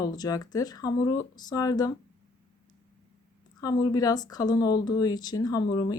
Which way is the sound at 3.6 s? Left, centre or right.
Centre.